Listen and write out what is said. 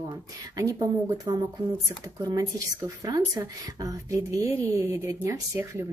Они помогут вам окунуться в такую романтическую Францию в преддверии Дня всех влюбленных.